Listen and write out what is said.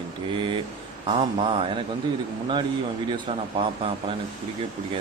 ஆமாம், எனக்கு வந்து இதுக்கு முன்னாடி இவன் வீடியோஸ்லாம் நான் பார்ப்பேன், அப்போல்லாம் எனக்கு பிடிக்கவே பிடிக்காது.